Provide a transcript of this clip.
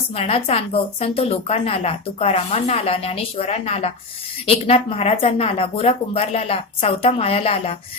स्मरणाचा अनुभव संत लोकांना आला, तुकारामांना आला, ज्ञानेश्वरांना आला, एकनाथ महाराजांना आला, गोरा कुंभारला आला, सावता माळ्याला आला.